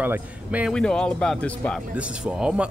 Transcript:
Like, man, we know all about this spot, but this is for all my